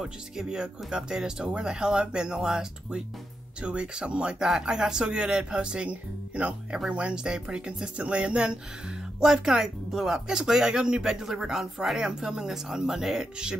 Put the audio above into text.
Just to give you a quick update as to where the hell I've been the last week, 2 weeks, something like that. I got so good at posting, you know, every Wednesday pretty consistently, and then life kind of blew up. Basically, I got a new bed delivered on Friday. I'm filming this on Monday. It should